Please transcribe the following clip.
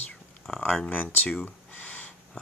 Iron Man 2.